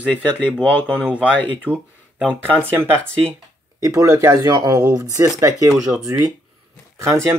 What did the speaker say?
Vous ai fait les boîtes qu'on a ouvertes et tout. Donc, 30e partie. Et pour l'occasion, on rouvre 10 paquets aujourd'hui. 30e.